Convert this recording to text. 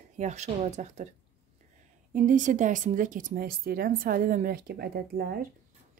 yaxşı olacaqdır. İndi isə dərsimizə keçmək istəyirəm. Sadə və mürəkkəb ədədlər.